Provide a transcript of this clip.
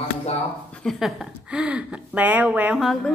Sao? Bèo bèo hơn.